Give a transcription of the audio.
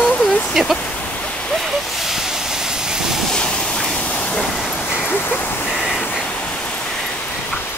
どうしよう。